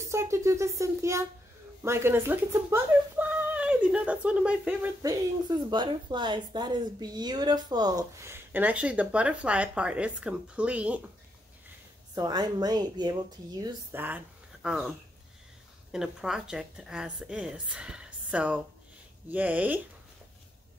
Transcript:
Start to do this, Cynthia? My goodness, look, it's a butterfly. You know, that's one of my favorite things is butterflies. That is beautiful. And actually the butterfly part is complete. So I might be able to use that in a project as is. So yay.